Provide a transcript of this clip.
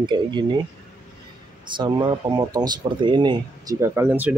Kayak gini sama pemotong seperti ini. Jika kalian sudah